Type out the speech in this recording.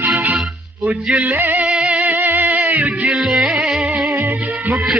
उजले उजले मुख।